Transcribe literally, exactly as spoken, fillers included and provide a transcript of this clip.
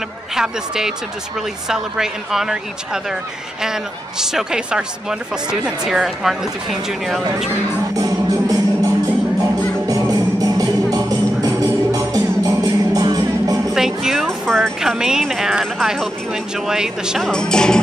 Have this day to just really celebrate and honor each other and showcase our wonderful students here at Martin Luther King Junior Elementary. Thank you for coming, and I hope you enjoy the show.